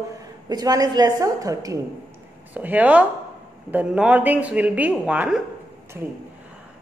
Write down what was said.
Which one is lesser? 13. So here the northings will be 1, 3.